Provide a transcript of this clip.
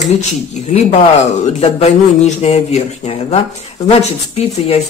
Различить их, либо для двойной нижняя верхняя, да. Значит, спицы я